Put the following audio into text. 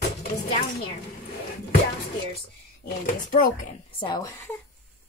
It is down here, downstairs, and it's broken. So.